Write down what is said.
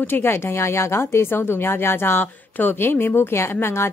ထိခိုက်ဒဏ်ရာရက တေဆုံးသူများပြားကြောင်း၊ ထို့ပြင် မင်းဘူးခရိုင်အမှတ် 5